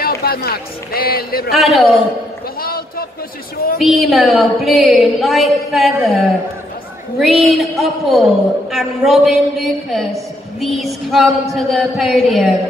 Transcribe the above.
Jobbat, Max. Väldigt bra. Adult, Behåll toppposition. Female, blue, light feather, Reen Uppal and Robin Lucas, please come to the podium.